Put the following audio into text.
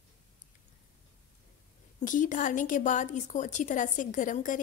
घी डालने के बाद इसको अच्छी तरह से गर्म करें।